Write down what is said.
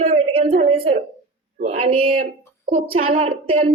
Weight gain झाले sir. आणि खूप छान वाटते. आणि.